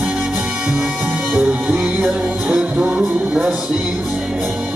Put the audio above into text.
El día en que tú naciste.